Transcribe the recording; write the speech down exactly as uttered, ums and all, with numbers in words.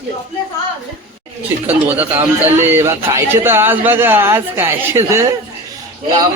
Chicken धुवाचं काम चालले बा. खायचे तर आज बघा, आज खायचे तर काम.